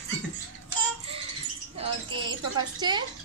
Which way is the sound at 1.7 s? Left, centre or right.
Centre.